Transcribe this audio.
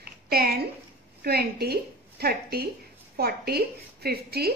10, 20, 30, 40, 50.